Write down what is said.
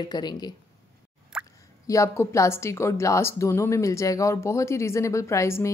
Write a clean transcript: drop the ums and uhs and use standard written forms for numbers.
करेंगे। ये आपको प्लास्टिक और ग्लास दोनों में मिल जाएगा और बहुत ही रीज़नेबल प्राइस में।